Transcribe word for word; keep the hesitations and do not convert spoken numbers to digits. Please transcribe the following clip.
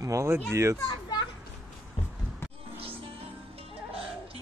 Молодец.